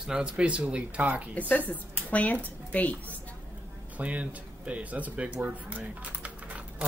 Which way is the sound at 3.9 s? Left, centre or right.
Right.